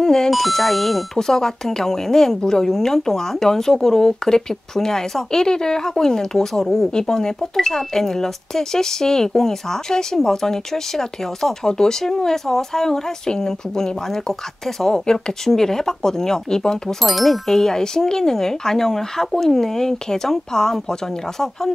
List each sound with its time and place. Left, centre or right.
0.0 s music: centre
0.3 s speech: centre
17.0 s speech: centre